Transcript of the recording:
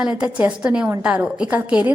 అయితే చేస్తూనే ఉంటారు. ఇక కెరీర్.